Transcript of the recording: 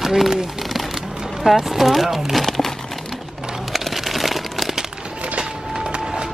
Free pasta.